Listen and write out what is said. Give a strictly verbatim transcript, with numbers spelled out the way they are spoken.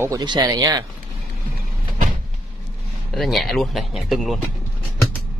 Của chiếc xe này nhá, rất là nhẹ luôn này, nhẹ tưng luôn.